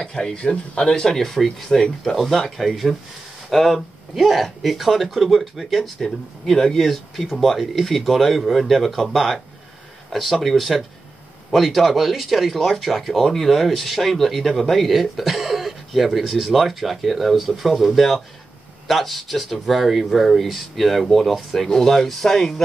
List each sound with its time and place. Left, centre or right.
0.0 s speech: centre
0.8 s speech: centre
21.6 s speech: centre